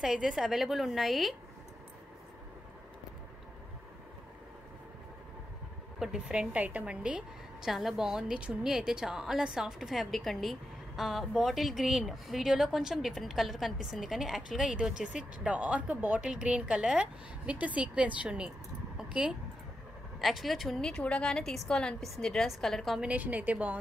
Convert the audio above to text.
Sizes available ఉన్నాయి. ఒక different item అండి, చాలా బాగుంది. చున్నీ అయితే చాలా సాఫ్ట్ ఫ్యాబ్రిక్ అండి. బాటిల్ గ్రీన్, వీడియోలో కొంచెం డిఫరెంట్ కలర్ కనిపిస్తుంది కానీ యాక్చువల్గా ఇది వచ్చేసి dark bottle green colour with sequence chunni. Okay, యాక్చువల్గా చున్నీ చూడగానే తీసుకోవాలనిపిస్తుంది. Dress colour combination అయితే బాగుంది.